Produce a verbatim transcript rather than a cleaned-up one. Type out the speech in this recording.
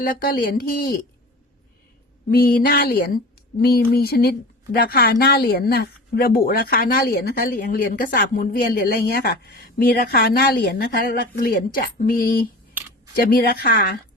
แล้วก็เหรียญที่ มีหน้าเหรียญมีมีชนิดราคาหน้าเหรียญนะระบุราคาหน้าเหรียญนะคะเหรียญเหรียญกระสาบหมุนเวียนเหรียญอะไรเงี้ยค่ะ มีราคาหน้าเหรียญนะคะเหรียญจะมี จะมีราคา